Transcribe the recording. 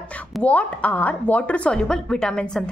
What are water soluble vitamins ಅಂತ.